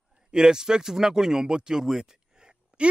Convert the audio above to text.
Irrespective buna korwa nyomba ki oruete.